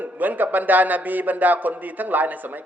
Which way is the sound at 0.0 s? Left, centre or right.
Right.